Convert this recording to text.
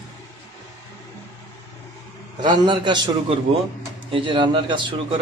রান্নার কাজ শুরু করব। এই যে রান্নার কাজ শুরু।